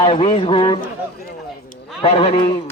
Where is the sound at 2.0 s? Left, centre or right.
Left.